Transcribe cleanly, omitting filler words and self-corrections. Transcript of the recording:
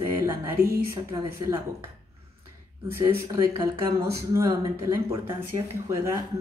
De la nariz, a través de la boca. Entonces recalcamos nuevamente la importancia que juega.